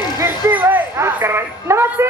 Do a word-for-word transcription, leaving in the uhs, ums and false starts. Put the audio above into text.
फिरती वय. नमस्कार बाई. नमस्ते.